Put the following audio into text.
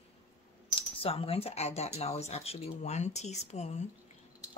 So I'm going to add that now. It's actually 1 teaspoon.